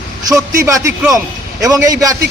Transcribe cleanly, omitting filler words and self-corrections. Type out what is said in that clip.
সত্যি ব্যতিক্রম এবং এই।